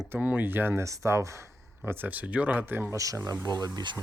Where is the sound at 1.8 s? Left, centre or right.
Right.